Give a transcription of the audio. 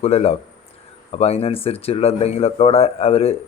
അപ്പോൾ അതിനനുസരിച്ചുള്ള എന്തെങ്കിലുമൊക്കെ ഇവിടെ അവർ.